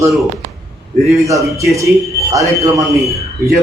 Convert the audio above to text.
అందరూ విరివిగా విచ్చేసి కార్యక్రమాన్ని విజయ.